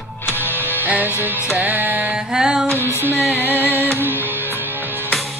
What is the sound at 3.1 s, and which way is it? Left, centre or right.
Music, left.